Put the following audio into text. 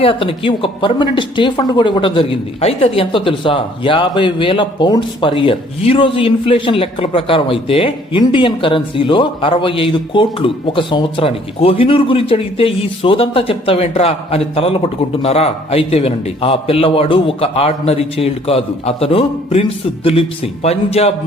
అతనికి ఒక permanent stay fund కూడా ఇవ్వడం జరిగింది. అయితే అది ఎంతో తెలుసా? 50,000 pounds per year. ఈ రోజు ఇన్ఫ్లేషన్ లెక్కల ప్రకారం అయితే ఇండియన్ కరెన్సీలో 65 కోట్లు ఒక సంవత్సరానికి. కోహినూర్ గురించి అడిగితే ఈ సోదంతా చెప్తావేంట్రా అని తలలు పట్టుకుంటున్నారా? అయితే వినండి, ఆ పిల్లవాడు ఒక ఆర్డినరీ చైల్డ్ కాదు. అతను ప్రిన్స్ దులీప్ సింగ్, పంజాబ్.